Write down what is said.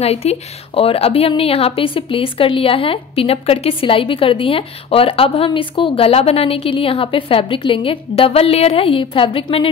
आई थी। और अभी हमने यहाँ पे इसे प्लेस कर लिया है, पिनअप करके सिलाई भी कर दी है। और अब हम इसको गला बनाने के लिए यहाँ पे फैब्रिक लेंगे। डबल लेयर है ये फैब्रिक, मैंने।